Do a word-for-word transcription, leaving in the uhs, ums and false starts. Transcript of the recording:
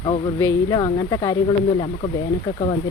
വെയിലോ അങ്ങനത്തെ കാര്യങ്ങളൊന്നുമില്ല. നമുക്ക് വേനൽക്കൊക്കെ വന്ന്.